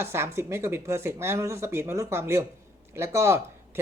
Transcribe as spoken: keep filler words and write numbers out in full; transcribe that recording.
สามสิบ เมกะบิต per sec ไม่ลด speed ไม่ลดความเร็ว แล้วก็